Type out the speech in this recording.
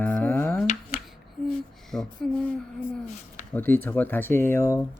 또 하나 하나. 어디 저거 다시 해요.